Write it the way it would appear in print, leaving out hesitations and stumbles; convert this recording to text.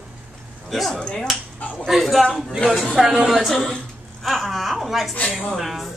That's Yeah, they are. Hey, you gonna see Paranormal Activity? I don't like scary movies.